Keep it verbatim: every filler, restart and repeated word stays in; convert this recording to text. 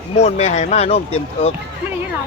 มูนแม่ไหมาโนมเต็มเอิก ไม่ได้ยินหรอ